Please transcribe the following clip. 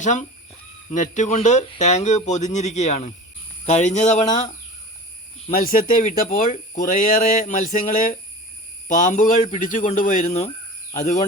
ശേഷം നെറ്റ് കൊണ്ട് ടാങ്ക് പൊതിഞ്ഞിരിക്കുകയാണ്. കഴിഞ്ഞ തവണ മത്സ്യത്തെ വിട്ടപ്പോൾ കുറേയേറെ മത്സ്യങ്ങളെ പാമ്പുകൾ പിടിച്ചു കൊണ്ടുപോയിരുന്നു. അതുകൊണ്ട്.